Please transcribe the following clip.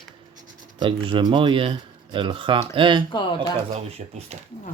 Także moje LHE Szkoda. okazały się puste.